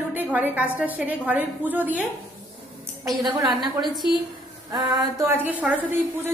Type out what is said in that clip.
উঠে ঘরের কাজটা সেরে ঘরের পুজো দিয়ে এই যে দেখো রান্না করেছি। তো আজকে সরস্বতী পুজো।